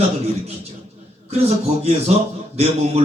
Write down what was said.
일으키죠. 그래서 거기에서 내 몸을